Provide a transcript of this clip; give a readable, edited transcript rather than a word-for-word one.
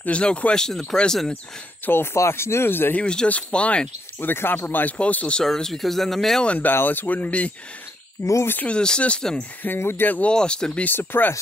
There's no question the president told Fox News that he was just fine with a compromised postal service because then the mail-in ballots wouldn't be moved through the system and would get lost and be suppressed.